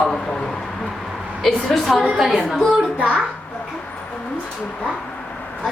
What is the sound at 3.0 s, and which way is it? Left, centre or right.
Speech, right.